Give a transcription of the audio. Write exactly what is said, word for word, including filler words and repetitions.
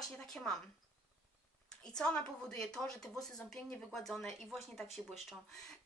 Właśnie takie mam. I co ona powoduje? To, że te włosy są pięknie wygładzone i właśnie tak się błyszczą.